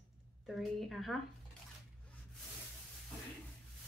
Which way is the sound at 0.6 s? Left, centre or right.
Centre.